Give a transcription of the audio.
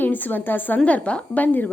ಎಣಿಸುವಂತಹ ಸಂದರ್ಭ ಬಂದಿರುವ.